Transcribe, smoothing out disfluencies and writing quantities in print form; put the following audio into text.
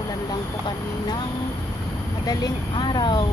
Ulan lang po kaninang madaling araw.